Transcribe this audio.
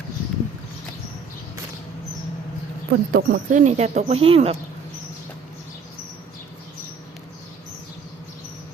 ฝนตกเมื่อคืนนี่จ้ะ ตกบ่แฮงดอก